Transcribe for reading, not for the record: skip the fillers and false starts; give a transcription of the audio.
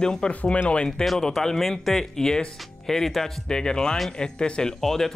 De un perfume noventero totalmente y es Heritage de Guerlain. Este es el Eau de.